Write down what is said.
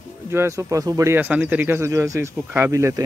जो है सो पशु बड़ी आसानी तरीके से जो है सो इसको खा भी लेते हैं।